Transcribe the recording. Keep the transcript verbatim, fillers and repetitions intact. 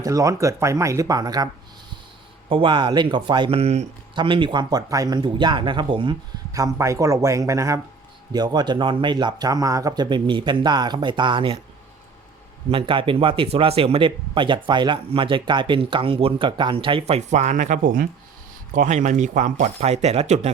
จะร้อนเกิดไฟไหม้หรือเปล่านะครับ เพราะว่าเล่นกับไฟมันถ้าไม่มีความปลอดภัยมันอยู่ยากนะครับ ผมทำไปก็ระแวงไปนะครับ เดี๋ยวก็จะนอนไม่หลับเช้ามาครับจะเป็นหมีแพนด้าครับไอตาเนี่ย มันกลายเป็นว่าติดโซลาร์เซลล์ไม่ได้ประหยัดไฟละมันจะกลายเป็นกังวลกับการใช้ไฟฟ้านะครับผม ก็ให้มันมีความปลอดภัยแต่ละจุดนะ